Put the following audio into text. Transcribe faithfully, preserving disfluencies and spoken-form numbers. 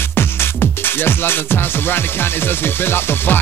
Yes, London town, surrounding counties as we build up the vibe.